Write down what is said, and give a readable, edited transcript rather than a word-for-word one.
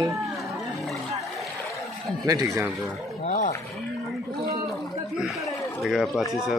नहीं ठीक छै अहाँ। देखियौ अपाची सब।